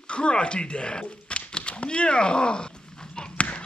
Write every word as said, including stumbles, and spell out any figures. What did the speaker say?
Karate Dad. Yeah.